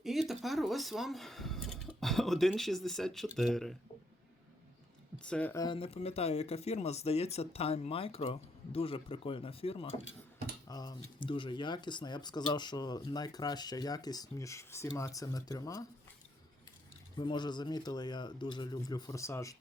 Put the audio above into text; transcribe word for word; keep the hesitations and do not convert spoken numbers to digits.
І тепер ось вам один шістдесят чотири. Це е, не пам'ятаю, яка фірма, здається, Time Micro. Дуже прикольна фірма. А, дуже якісна. Я б сказав, що найкраща якість між всіма цими трьома. Ви, може, замітили, я дуже люблю форсаж.